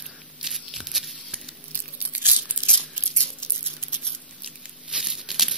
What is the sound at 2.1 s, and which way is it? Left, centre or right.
Tearing, right.